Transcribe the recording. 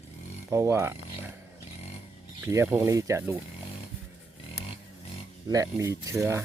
เพราะว่า เพลี้ยพวกนี้จะดุ และมีเชื้อ